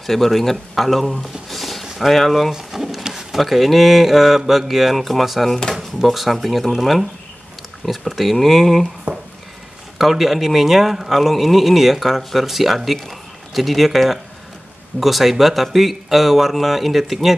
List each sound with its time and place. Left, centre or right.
0.0 s speech: centre
2.5 s pigeon: centre
3.0 s speech: centre
5.5 s speech: centre
5.8 s speech: centre
9.1 s a sound: right
9.9 s speech: centre